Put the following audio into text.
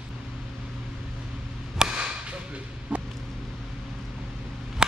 6。